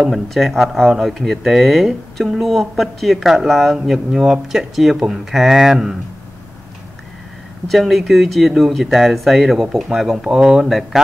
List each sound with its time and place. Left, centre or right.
0.0 s speech: centre
7.6 s speech: centre